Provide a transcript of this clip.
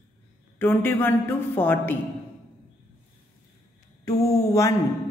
21 to 40. 21.